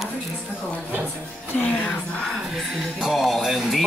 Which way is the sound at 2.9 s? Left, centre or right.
Centre.